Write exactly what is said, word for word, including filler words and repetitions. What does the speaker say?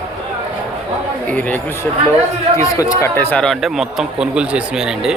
ఈ రేకుల షెడ్లో తీసుకొచ్చి కట్టేశారు అంటే మొత్తం కొనుగోలు చేసినవేనండి.